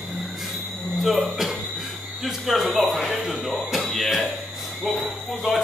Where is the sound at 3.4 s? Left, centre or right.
Centre.